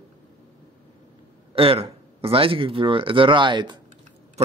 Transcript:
R. Знаете, как переводится? Это right.